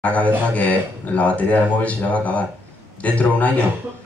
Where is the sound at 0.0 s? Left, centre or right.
Left.